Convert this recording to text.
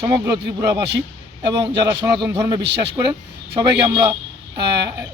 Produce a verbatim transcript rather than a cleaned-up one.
সমগ্র ত্রিপুরাবাসী এবং যারা সনাতন ধর্মে বিশ্বাস করেন সবাইকে আমরা।